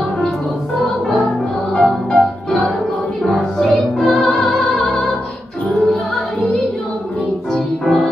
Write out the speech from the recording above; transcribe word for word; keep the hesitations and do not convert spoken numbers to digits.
こそはと喜びました。暗い夜道は。